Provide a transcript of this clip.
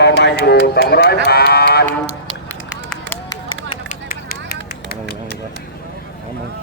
มาอยู่200ผ่าน